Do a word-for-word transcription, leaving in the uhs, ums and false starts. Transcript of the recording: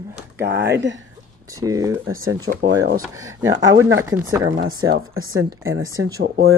Guide to Essential Oils. Now, I would not consider myself an essential oil.